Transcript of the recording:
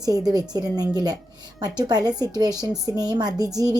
ചെയ്ത് വെച്ചിരുന്നെങ്കിൽ മറ്റു പല സിറ്റുവേഷൻസിനെയും അതിജീവി.